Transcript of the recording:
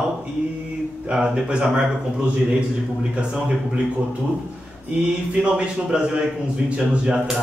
E depois a Marvel comprou os direitos de publicação, republicou tudo. E finalmente no Brasil, aí com uns 20 anos de atraso,